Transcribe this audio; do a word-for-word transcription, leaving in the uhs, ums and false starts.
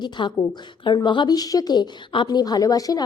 থাকুক, কারণ মহাবিশ্বকে আপনি ভালোবাসেন।